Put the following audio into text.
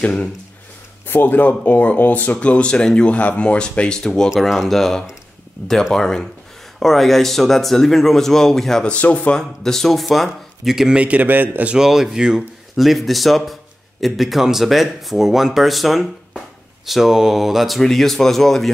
You can fold it up or also close it and you'll have more space to walk around the apartment. Alright guys, so that's the living room as well. We have a sofa. The sofa, you can make it a bed as well. If you lift this up, it becomes a bed for one person. So that's really useful as well if you